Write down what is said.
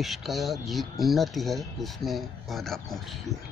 का जी उन्नति है उसमें बाधा पहुँचती है।